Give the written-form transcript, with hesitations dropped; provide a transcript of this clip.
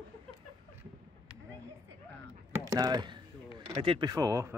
No, I did before.